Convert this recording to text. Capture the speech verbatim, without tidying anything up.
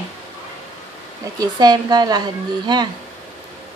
Để chị xem coi là hình gì ha.